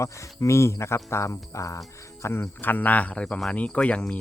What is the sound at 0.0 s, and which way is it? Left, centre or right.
Speech, left.